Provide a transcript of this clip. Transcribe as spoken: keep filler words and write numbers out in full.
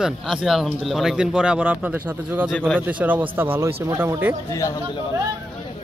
আছি আলহামদুলিল্লাহ। অনেকদিন পরে আবার আপনাদের সাথে যোগাযোগ হলো। দেশের অবস্থা ভালো হয়েছে মোটামুটি? জি আলহামদুলিল্লাহ ভালো।